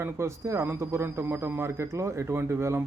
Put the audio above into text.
వస్తే అనంతపురం టమోటా మార్కెట్లో ఎటువంటి వేలం.